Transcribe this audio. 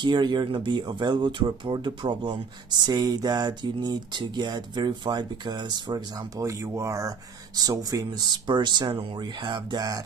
Here you're gonna be available to report the problem. Say that you need to get verified because, for example, you are so famous person or you have that.